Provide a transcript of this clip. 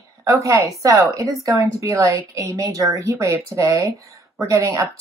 Okay, so it is going to be like a major heat wave today. We're getting up